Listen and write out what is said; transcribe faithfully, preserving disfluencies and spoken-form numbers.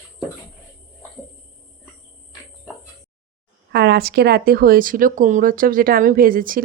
আর আজকে রাতে হয়েছিল কুমড়োর চপ, যেটা আমি ভেজেছিলাম।